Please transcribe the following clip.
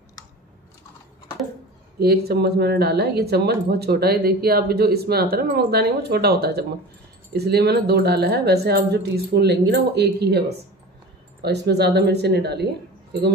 एक चम्मच मैंने डाला है। ये चम्मच बहुत छोटा है, देखिए आप जो इसमें आता है ना नमकदानी, वो छोटा होता है चम्मच, इसलिए मैंने 2 डाला है। वैसे आप जो टीस्पून लेंगी ना वो एक ही है बस, और इसमें ज़्यादा मिर्चें नहीं डाली है क्योंकि।